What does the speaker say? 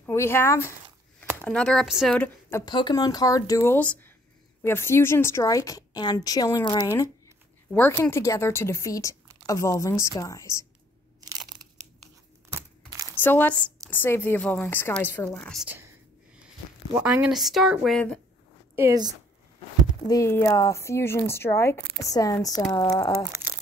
We have another episode of Pokemon Card Duels. We have Fusion Strike and Chilling Reign working together to defeat Evolving Skies. So let's save the Evolving Skies for last. What I'm going to start with is the Fusion Strike, since